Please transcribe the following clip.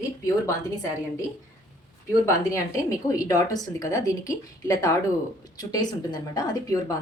ఇది ప్యూర్ బాందిని శారీ అండి. ప్యూర్ బాందిని అంటే మీకు ఈ డాట్ వస్తుంది కదా, దీనికి ఇలా తాడు చుట్టేసి ఉంటుంది అనమాట. అది ప్యూర్.